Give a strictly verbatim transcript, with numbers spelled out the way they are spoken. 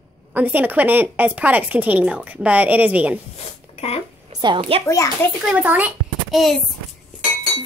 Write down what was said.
On the same equipment as products containing milk, but it is vegan. Okay. So, yep. Well, yeah, basically what's on it is